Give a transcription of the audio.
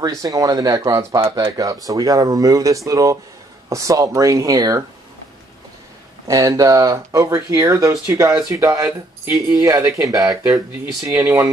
Every single one of the Necrons pop back up. So we got to remove this little Assault Marine here. And over here, those two guys who died, yeah, they came back. There, do you see anyone?